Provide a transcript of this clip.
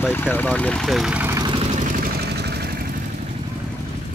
3 ខេត្តឧត្តរមានជ័យ។